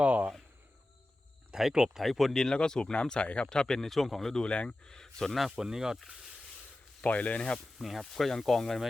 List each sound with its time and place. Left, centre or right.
0.0 s a sound: right
1.5 s speech: centre
2.0 s speech: centre
2.4 s speech: centre
3.5 s speech: centre
4.4 s speech: left
4.9 s speech: centre
5.5 s speech: centre
7.0 s speech: left
7.8 s speech: centre